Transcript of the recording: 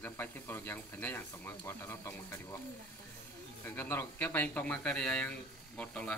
Exam paikhe borok yang phainai ang tongma quarter o tongma kari o. Hingke norok kebo ayang tongma kari ayang Bortola.